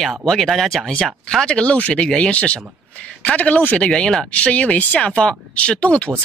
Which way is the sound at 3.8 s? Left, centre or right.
Centre.